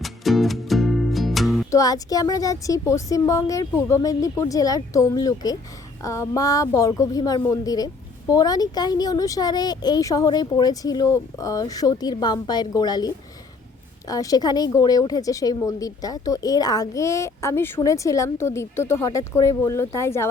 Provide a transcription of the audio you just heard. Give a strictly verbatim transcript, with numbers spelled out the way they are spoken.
তো আজকে আমরা যাচ্ছি পশ্চিমবঙ্গের পূর্ব মেদিনীপুর জেলার তমলুকে মা বর্গভীমার মন্দিরে। পৌরাণিক কাহিনী অনুসারে এই শহরে পড়েছিল সতীর বাম পায়ের গোড়ালি, সেখানেই গড়ে উঠেছে সেই মন্দিরটা। তো এর আগে আমি শুনেছিলাম, তো দীপ্ত তো হঠাৎ করে বললো, তাই যাওয়া।